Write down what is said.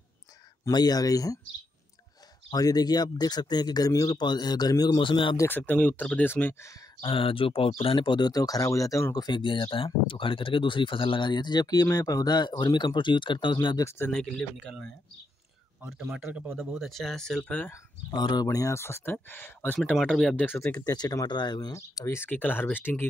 मई आ गई है। और ये देखिए, आप देख सकते हैं कि गर्मियों के मौसम में आप देख सकते होंगे उत्तर प्रदेश में जो पुराने पौधे होते हैं वो ख़राब हो जाते हैं और उनको फेंक दिया जाता है, उखाड़ करके दूसरी फसल लगा दी जाती है। जबकि मैं पौधा vermi compost use करता हूँ, उसमें आप देख सकते हैं नए किल्ले भी निकल रहे हैं। और टमाटर का पौधा बहुत अच्छा है, सेल्फ है और बढ़िया स्वस्थ है। और इसमें टमाटर भी आप देख सकते हैं कितने अच्छे टमाटर आए हुए हैं। अभी इसकी कल हार्वेस्टिंग की।